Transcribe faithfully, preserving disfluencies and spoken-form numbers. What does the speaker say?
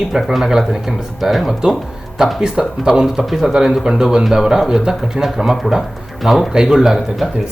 ಪ್ರಕರಣಗಳ ತನಿಖೆ ನಡೆಸುತ್ತಾರೆ ಮತ್ತು ತಪ್ಪಿಸ್ತ ಒಂದು ತಪ್ಪಿತಸ್ಥರೆಂದು ಕಂಡು ಬಂದವರ ವಿರುದ್ಧ ಕಠಿಣ ಕ್ರಮ ಕೂಡ ನಾವು ಕೈಗೊಳ್ಳಲಾಗುತ್ತೆ ಅಂತ ತಿಳಿಸ್ತಾರೆ.